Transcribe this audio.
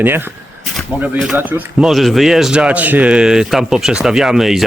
Nie? Mogę wyjeżdżać już? Możesz wyjeżdżać, tam poprzestawiamy i